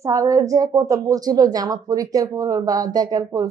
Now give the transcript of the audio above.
স্যারের যে কথা বলছিল যে আমার পরীক্ষার পর বা দেখার পর।